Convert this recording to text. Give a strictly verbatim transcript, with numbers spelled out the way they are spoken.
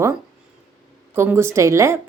கொங்கு ஸ்டைலில்.